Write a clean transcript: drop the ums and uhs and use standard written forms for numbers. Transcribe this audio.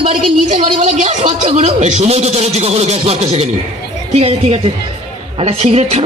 বাড়িকে নিজের বাড়ি বলে গ্যাস মারছো গুরু। এই সুমন্ত চ্যাটার্জি কখনো গ্যাস মারতে শেখেনি। ঠিক আছে ঠিক আছে, একটা সিগারেট ছাড়ো।